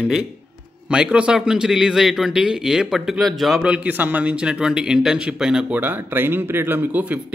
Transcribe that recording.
Microsoft నుంచి release అయ్యేటువంటి ఏ particular job రోల్కి సంబంధించినటువంటి ఇంటర్న్షిప్ అయినా కూడా ట్రైనింగ్ పీరియడ్లో మీకు 50